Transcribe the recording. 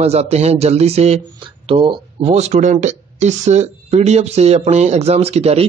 जाते हैं जल्दी से, तो वो स्टूडेंट इस पीडीएफ से अपने एग्जाम्स की तैयारी।